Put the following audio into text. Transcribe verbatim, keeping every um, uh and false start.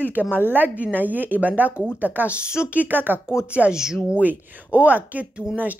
Ke maladi na ye ebanda kouta ka soki kaka koti ajoue oyo ake tournage.